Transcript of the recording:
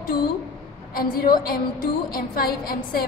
2, M0, M2, M5, M7.